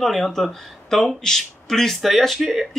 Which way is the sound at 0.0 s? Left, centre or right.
Centre.